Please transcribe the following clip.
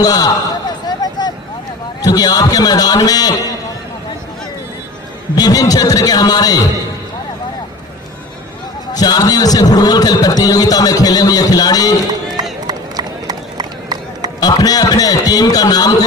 क्योंकि आपके मैदान में विभिन्न क्षेत्र के हमारे 4 दिवसीय फुटबॉल खेल प्रतियोगिता में खेले हुए खिलाड़ी अपने अपने टीम का नाम को।